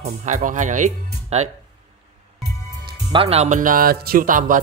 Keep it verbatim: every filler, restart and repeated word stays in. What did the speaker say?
Hai con hai ngàn ích. Đấy. Bác nào mình uh, sưu tầm và